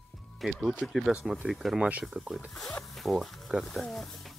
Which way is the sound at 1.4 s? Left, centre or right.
Centre.